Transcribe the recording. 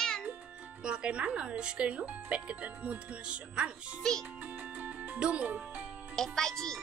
N. মহাকার মান নরস্কার নু পেটকাটার মধ্যমাস মানুষ। Fig. ডুমুর। FIG.